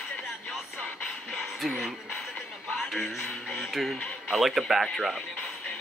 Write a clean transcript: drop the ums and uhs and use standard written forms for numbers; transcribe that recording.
I like the backdrop.